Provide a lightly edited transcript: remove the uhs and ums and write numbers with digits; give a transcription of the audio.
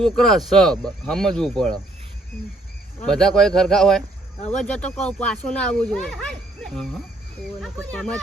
છોકરા સબ સમજવું પડે, બધા કોઈ ખરખા હોય. હવે જતો કહું, પાછો ના આવવું જોઈએ. હં. ઓ, નકર.